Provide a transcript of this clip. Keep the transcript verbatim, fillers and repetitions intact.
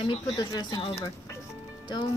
Let me put the dressing over. Don't.